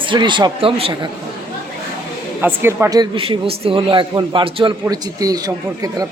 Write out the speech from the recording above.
শ্রেণী সপ্তম, শাখা খ। আজকের পাঠের বিষয়বস্তু হলো এখন ভার্চুয়াল পরিচিতি সম্পর্কে তারা।